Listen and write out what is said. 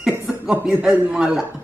Esa comida es mala.